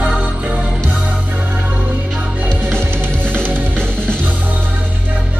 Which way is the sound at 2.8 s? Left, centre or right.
Right.